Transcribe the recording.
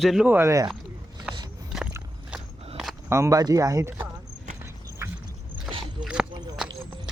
કેટલું અરે અંબાજી આહિત.